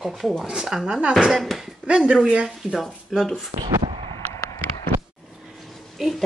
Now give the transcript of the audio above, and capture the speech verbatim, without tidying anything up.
Kopuła z ananasem wędruje do lodówki. I